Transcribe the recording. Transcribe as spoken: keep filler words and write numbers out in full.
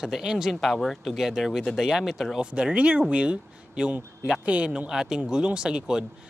The engine power together with the diameter of the rear wheel, yung laki ng ating gulong sa likod,